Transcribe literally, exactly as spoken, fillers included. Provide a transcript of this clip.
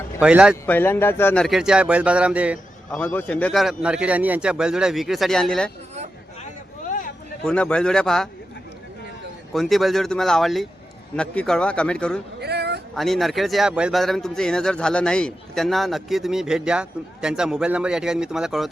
पहिला पहिल्यांदाच नरखेडच्या बैल बाजारामध्ये अहमदभाऊ शेंबेकर नरखेड यांनी यांच्या बैलजोड्या विक्रीसाठी आणलेल्या आहे. पूर्ण बैलजोड्या पहा. कोणती बैलजोडी तुम्हाला आवडली नक्की कळवा कमेंट करून. आणि नरखेडच्या या बैल बाजारामध्ये तुमचं येणं जर झालं नाही तर त्यांना नक्की तुम्ही भेट द्या. तुम- त्यांचा मोबाईल नंबर या ठिकाणी मी तुम्हाला कळवतो.